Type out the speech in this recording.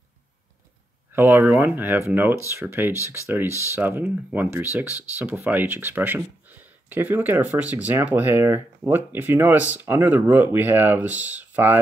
Hello everyone, I have notes for page 637, 1 through 6, simplify each expression. Okay, if you look at our first example here, look, if you notice under the root we have this 5